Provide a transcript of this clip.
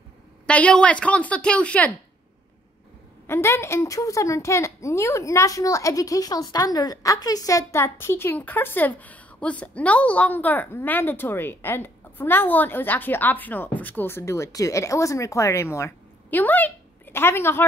The US Constitution! And then in 2010, new national educational standards actually said that teaching cursive was no longer mandatory, and from now on, it was actually optional for schools to do it too. It wasn't required anymore. You might having a hard